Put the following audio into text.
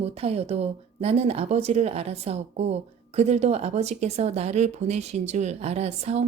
못하여도 나는 아버지를 알아사옵고 그들도 아버지께서 나를 보내신 줄 알아.